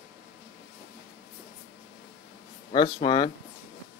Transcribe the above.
That's fine.